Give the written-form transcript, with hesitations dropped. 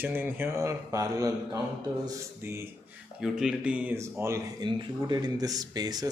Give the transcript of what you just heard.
In here, parallel counters, the utility is all included in this spaces.